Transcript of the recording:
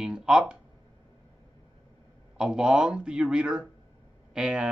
Up along the ureter and